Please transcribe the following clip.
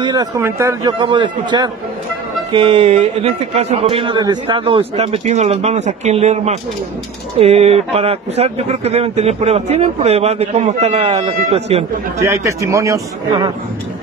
Pudieras comentar, yo acabo de escuchar que en este caso el gobierno del estado está metiendo las manos aquí en Lerma para acusar. Yo creo que deben tener pruebas. ¿Tienen pruebas de cómo está la situación? Sí, hay testimonios. Ajá.